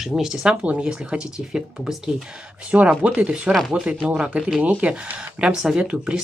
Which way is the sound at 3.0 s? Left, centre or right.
Right.